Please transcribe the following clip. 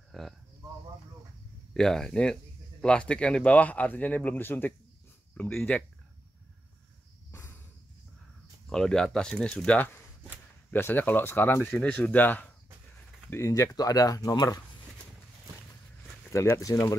Ya, ini plastik yang di bawah artinya ini belum disuntik, belum diinjek. Kalau di atas ini sudah. Biasanya kalau sekarang di sini sudah diinjek itu ada nomor. Kita lihat di sini nomor.